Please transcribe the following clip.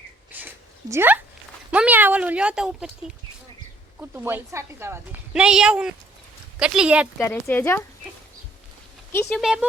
જો મમ્મી, આ ઓલું લ્યો તો ઉપરથી કુટુ બોય. નહીં, એવું કેટલી યાદ કરે છે જો કિશુ બેબુ.